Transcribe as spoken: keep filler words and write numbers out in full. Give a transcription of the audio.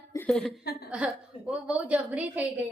હું બહુ જબરી થઈ ગઈ.